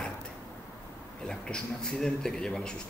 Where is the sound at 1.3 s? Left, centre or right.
Centre.